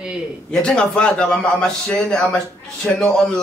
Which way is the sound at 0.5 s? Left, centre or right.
Centre.